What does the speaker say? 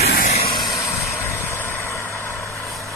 (no speech)